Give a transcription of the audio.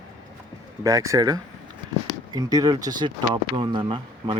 Back side interior వచ్చేసి టాప్గా ఉందన్న. మనకి.